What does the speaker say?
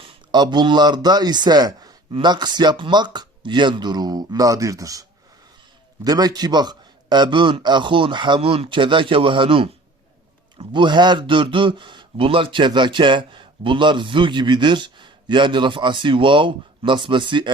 Bunlarda ise naks yapmak yenduru, nadirdir. Demek ki bak ebun, ehun, hamun, kezake ve hanun. Bu her dördü bunlar kezake, bunlar zu gibidir. Yani raf'ası vav, nasbesi.